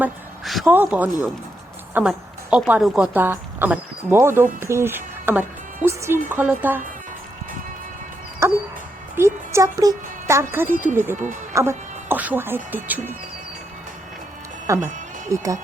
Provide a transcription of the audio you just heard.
আমার সব অনিয়ম, আমার অপারগতা, আমার বদ অভ্যেস, আমার উচ্ছৃঙ্খলতা আমি পিঠ চাপড়ে তার কাঁধে তুলে দেব আমার অসহায়ত্বের ঝুলি। আমার।